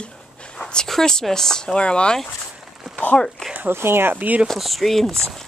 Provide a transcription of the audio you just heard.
It's Christmas. Where am I? The park, looking at beautiful streams.